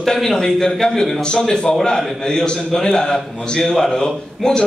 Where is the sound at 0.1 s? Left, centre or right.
Centre.